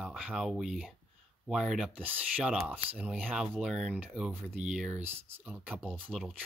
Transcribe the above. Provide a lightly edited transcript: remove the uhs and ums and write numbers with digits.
How we wired up the shutoffs, and we have learned over the years a couple of little